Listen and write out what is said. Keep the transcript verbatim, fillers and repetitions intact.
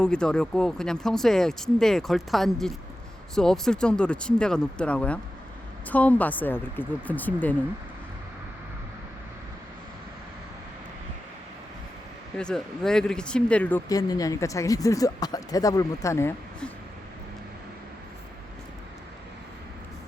오기도 어렵고 그냥 평소에 침대에 걸터 앉을 수 없을 정도로 침대가 높더라고요. 처음 봤어요, 그렇게 높은 침대는. 그래서 왜 그렇게 침대를 높게 했느냐니까 자기네들도 대답을 못하네요.